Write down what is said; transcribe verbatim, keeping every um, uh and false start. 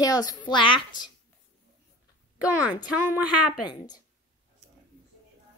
Tail's flat. Go on, tell him what happened.